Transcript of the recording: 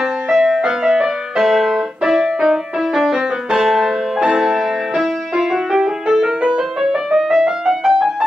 (no speech)